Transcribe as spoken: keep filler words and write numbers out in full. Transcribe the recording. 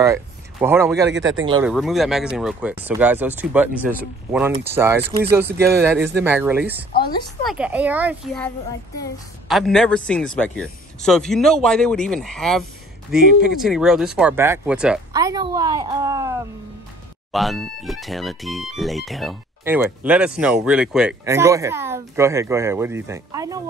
All right. Well, hold on. We got to get that thing loaded. Remove that magazine real quick. So, guys, those two buttons, there's one on each side. Squeeze those together. That is the mag release. Oh, this is like an A R if you have it like this. I've never seen this back here. So if you know why they would even have the Picatinny rail this far back, what's up? I know why, um... One eternity later. Anyway, let us know really quick. And go ahead. Go ahead, go ahead. What do you think? I know.